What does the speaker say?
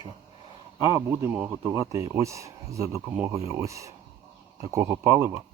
А будемо готувати ось за допомогою ось такого палива.